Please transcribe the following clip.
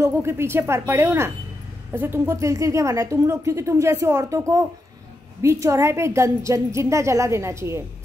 लोगों के पीछे पड़े हो ना, वैसे तुमको तिल तिल के मारना है तुम लोग, क्योंकि तुम जैसी औरतों को बीच चौराहे पे जिंदा जला देना चाहिए।